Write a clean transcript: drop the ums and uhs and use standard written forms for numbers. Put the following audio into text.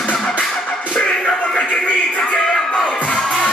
Bend over, make your knees touch your elbow.